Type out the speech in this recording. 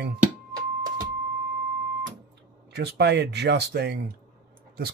Just by adjusting this.